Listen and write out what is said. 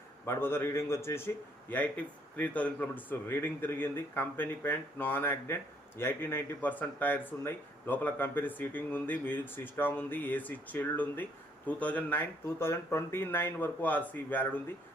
But brother, reading వచ్చేసి 83,000 kilometers reading తిరిగింది. Company paint, non accident, 80-90% tyres ఉన్నాయి. లోపల కంపెనీ సీటింగ్ ఉంది, మ్యూజిక్ సిస్టమ్ ఉంది, ఏసీ చిల్డ్ ఉంది. 2009, 2029 వరకు ఆర్సీ వ్యాలిడ్ ఉంది.